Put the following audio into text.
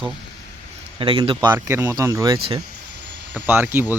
এটা কিন্তু পার্কের মতন রয়েছে, একটা পার্কই বল।